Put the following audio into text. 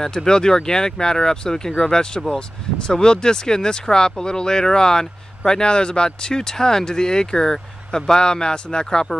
To build the organic matter up so we can grow vegetables. So we'll disc in this crop a little later on. Right now there's about 2 ton to the acre of biomass in that crop of